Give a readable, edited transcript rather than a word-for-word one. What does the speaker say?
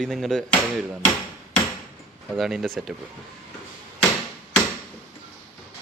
ഇങ്ങോട്ട് ഇറങ്ങി വരുന്നുണ്ട്. അതാണ് ഇതിന്റെ സെറ്റപ്പ്.